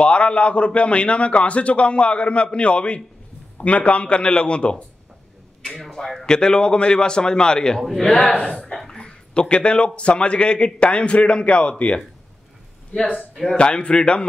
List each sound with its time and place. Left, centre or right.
0.0 s a man's voice: left
5.6 s a man's voice: centre; by 11.7 s left
12.9 s a man's voice: left